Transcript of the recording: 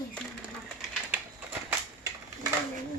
이거는.